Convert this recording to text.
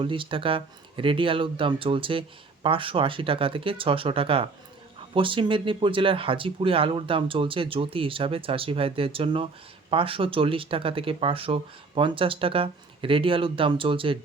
টাকা। রেডি আলুর দাম চলছে 580 টাকা থেকে 600 টাকা। পশ্চিম মেদিনীপুর জেলার হাজিপুরে আলুর দাম চলছে জ্যোতি হিসাবে চাষি ভাইদের জন্য 540 টাকা থেকে 550 টাকা। রেডি আলুর দাম চলছে।